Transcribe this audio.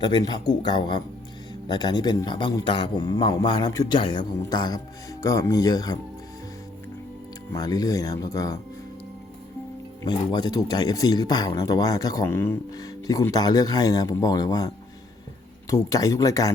แต่เป็นพระกุเก่าครับ รายการนี้เป็นพระบ้านคุณตาผมเหมามานะครับชุดใหญ่ครับของคุณตาครับ ก็มีเยอะครับ มาเรื่อยๆนะครับ แล้วก็ ไม่รู้ว่าจะถูกใจ FC หรือเปล่านะแต่ว่าถ้าของที่คุณตาเลือกให้นะ ผมบอกเลยว่า ถูกใจทุกรายการ